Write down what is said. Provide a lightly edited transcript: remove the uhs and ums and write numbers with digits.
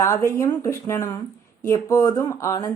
ராதையும் கிருஷ்ணனும் எப்போதும் ஆனந்த.